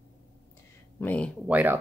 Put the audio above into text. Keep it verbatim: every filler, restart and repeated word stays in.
Let me white out.